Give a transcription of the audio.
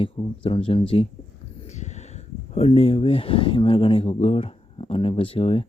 નાખ્યું 3 ચમચી. અને હવે એમાં નાખ્યું ગળ અને પછી હવે.